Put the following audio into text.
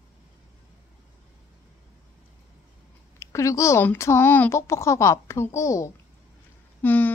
그리고 엄청 뻑뻑하고 아프고.